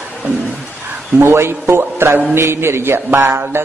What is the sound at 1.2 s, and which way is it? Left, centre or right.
A man's voice, right.